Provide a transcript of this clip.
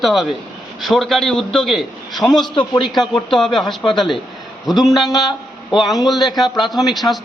হবে। সরকারি উদ্যোগে সমস্ত পরীক্ষা করতে হবে হাসপাতালে। হুদুমডাঙ্গা ও আঙ্গুলদেখা প্রাথমিক স্বাস্থ্য।